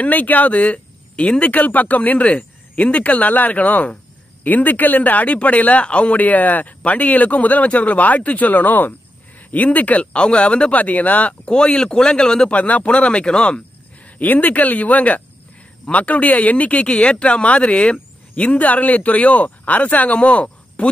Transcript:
என்னைக்காவது இந்துக்கள் பக்கம் நின்று இந்துக்கள் நல்லா இருக்கணும், இந்துக்கள் என்ற அடிப்படையில் அவங்களுடைய பண்டிகைகளுக்கும் முதலமைச்சர்கள் வாழ்த்து சொல்லணும், இந்துக்கள் அவங்க வந்து பாத்தீங்கன்னா கோயில் குளங்கள் வந்து பாத்தீங்கன்னா புனரமைக்கணும், இந்துக்கள் இவங்க மக்களுடைய எண்ணிக்கைக்கு ஏற்ற மாதிரி இந்து அறநிலையத்துறையோ அரசாங்கமோ.